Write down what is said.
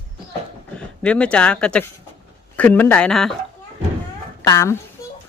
เดี๋ยวแม่จ๋าก็จะขึ้นบันไดนะคะ ตาม